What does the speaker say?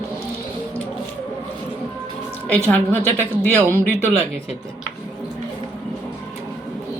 এই শাক ভাজাটাকে দিয়ে অমৃত লাগে খেতে।